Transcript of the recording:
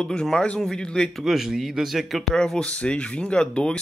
Todos, mais um vídeo de leituras lidas e aqui eu trago a vocês Vingadores.